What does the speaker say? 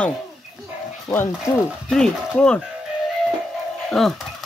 1, 2, 3, 4. Oh.